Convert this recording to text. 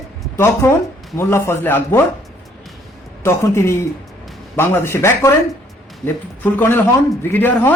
তখন মোল্লা ফজলে আকবর তখন তিনি বাংলাদেশে ব্যাক করেন, ফুল কর্নেল হন, ব্রিগেডিয়ার হন।